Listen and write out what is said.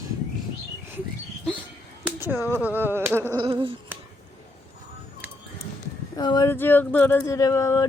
আমার চোখ ধরেছে রে বাবা।